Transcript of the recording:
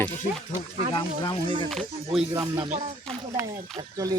প্রসিদ্ধ একটি গ্রাম হয়ে গেছে বইগ্রাম নামে। অ্যাকচুয়ালি।